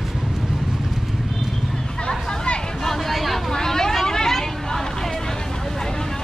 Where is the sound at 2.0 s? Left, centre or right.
Left.